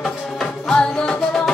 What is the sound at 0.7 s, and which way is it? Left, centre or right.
Music, centre.